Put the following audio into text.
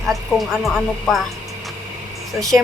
At kung ano-ano pa. So,